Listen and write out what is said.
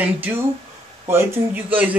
Do, but I think you guys